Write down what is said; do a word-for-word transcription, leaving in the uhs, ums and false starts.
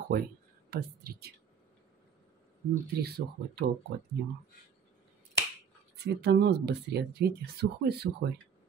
Сухой, посмотрите. Внутри сухой, толку от него. Цветонос бы срезать, видите, сухой-сухой.